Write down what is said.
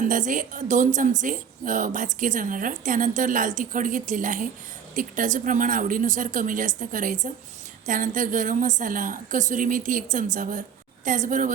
अंदाजे 2 चमचे भाजके चणा डाळ. त्यानंतर लाल तिखट घेतलेलं आहे. तिखटाचं प्रमाण आवडीनुसार कमी जास्त करायचं. त्यानंतर गरम मसाला, कसुरी मेथी 1 चमचाभर. त्याचबरोबर.